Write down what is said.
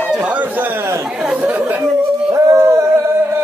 Tarzan!